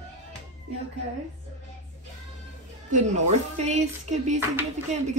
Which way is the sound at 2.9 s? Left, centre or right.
Centre.